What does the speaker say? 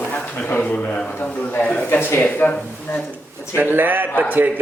ไม่ต้องดูแล ไม่ต้องดูแลกระเฉดก็น่าจะกระเฉด นั่นแหละกระเฉด